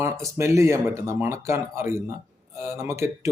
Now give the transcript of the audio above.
Smell ചെയ്യാൻ പറ്റുന്ന, മണക്കാൻ അറിയുന്ന, നമുക്ക് ഏറ്റവും.